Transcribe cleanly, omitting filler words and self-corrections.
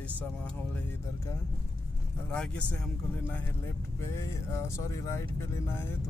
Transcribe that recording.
ऐसा माहौल है इधर का। और आगे से हमको लेना है लेफ्ट पे, सॉरी राइट पे लेना है। तो।